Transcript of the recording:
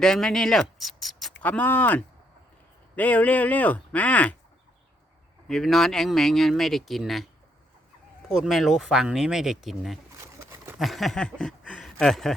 เดินมานี่เร็ว Come on เร็วเร็วเร็วมา ไปนอนแองแมงงั้นไม่ได้กินนะ พูดไม่รู้ฟังนี้ไม่ได้กินนะ